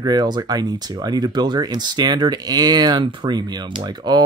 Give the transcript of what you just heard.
I was like, I need to build her in standard and premium. Like, oh.